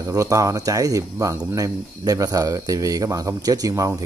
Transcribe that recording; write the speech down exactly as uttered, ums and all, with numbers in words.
Rotor nó cháy thì các bạn cũng nên đem ra thợ, tại vì các bạn không chết chuyên môn thì.